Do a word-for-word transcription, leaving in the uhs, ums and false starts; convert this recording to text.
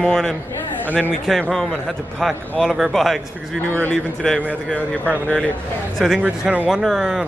Morning, and then we came home and had to pack all of our bags because we knew we were leaving today and we had to get out of the apartment early. So I think we're just gonna wander around.